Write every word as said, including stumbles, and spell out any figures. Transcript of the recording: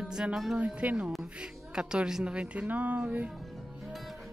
dezenove reais e noventa e nove centavos, quatorze reais e noventa e nove centavos.